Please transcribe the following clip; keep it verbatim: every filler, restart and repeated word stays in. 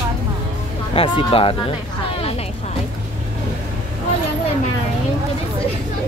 ห้าสิบบาทนะ ร้านไหนขายร้านไหนขาย พ่อเลี้ยงเลยไหมจะได้ซื้อ